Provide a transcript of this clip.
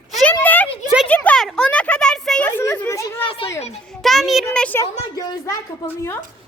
Şimdi çocuklar 10'a kadar sayıyorsunuz. 25'e kadar sayın. Tam 25'e. Ama gözler kapanıyor.